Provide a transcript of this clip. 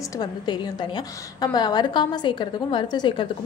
வந்து தெரியும் தனியாக. நம்ம வறுக்காமல் சேர்க்குறதுக்கும் வறுத்து சேர்க்குறதுக்கும்.